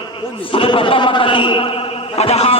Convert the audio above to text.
శ్రీ పెద్దమ్మ తల్లి 16.